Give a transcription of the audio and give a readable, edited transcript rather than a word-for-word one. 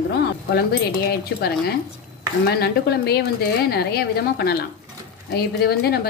குழம்பு ரெடி ஆயிடுச்சு பாருங்கள். நம்ம நண்டு குழம்பையே வந்து நிறைய விதமாக பண்ணலாம். இது வந்து நம்ம